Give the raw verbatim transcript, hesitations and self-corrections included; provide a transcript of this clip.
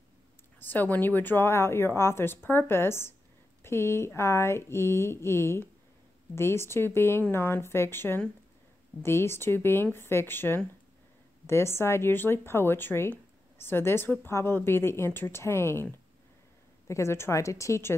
So when you would draw out your author's purpose, P I E E, these two being nonfiction, these two being fiction, this side usually poetry, so this would probably be the entertain, because they're trying to teach us.